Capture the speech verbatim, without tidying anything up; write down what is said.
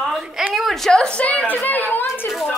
And you were just saying today you wanted one.